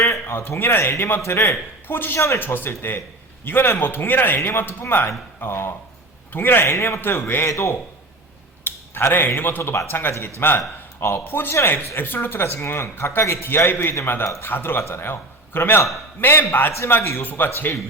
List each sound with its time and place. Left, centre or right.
0.0 s a man's voice: left
2.1 s a man's voice: left
2.4 s a man's voice: left
7.4 s a man's voice: left
8.6 s a man's voice: left
17.0 s speech: left
17.2 s a man's voice: left